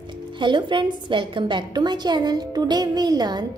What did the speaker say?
Hello friends, welcome back to my channel. Today we learn